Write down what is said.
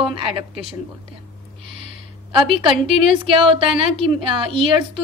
हम एडप्टेशन बोलते हैं। अभी कंटिन्यूस क्या होता है ना कि ईयर्स टू।